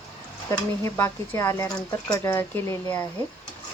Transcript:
तर मी हे बाकीचे आल्यानंतर कट केलेले आहे.